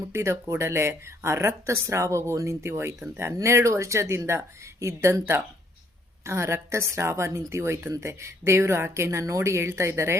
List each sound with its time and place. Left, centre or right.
0.1 s speech: right
6.2 s speech: right